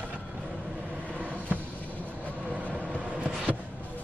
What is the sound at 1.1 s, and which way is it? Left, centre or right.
Vehicle, right.